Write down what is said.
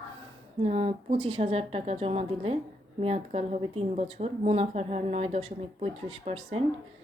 25,000 টাকা জমা দিলে মেয়াদকাল হবে 3 বছর, মুনাফার হার 9.35%।